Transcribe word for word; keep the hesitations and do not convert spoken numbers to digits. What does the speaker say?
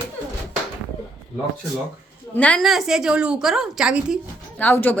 લોક છે, લોક. ના ના, સેજ ઓલું કરો ચાવીથી. આવજો.